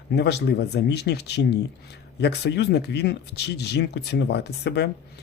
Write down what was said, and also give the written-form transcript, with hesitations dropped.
Неважливо, заміжніх чи ні. Як союзник він вчить жінку цінувати себе.